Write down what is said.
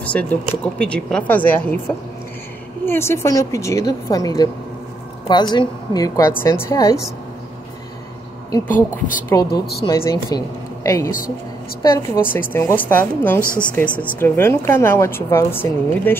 Seduction que eu pedi para fazer a rifa. E esse foi meu pedido, família, quase R$ 1.400 em poucos produtos, mas enfim, é isso. Espero que vocês tenham gostado. Não se esqueça de se inscrever no canal, ativar o sininho e deixar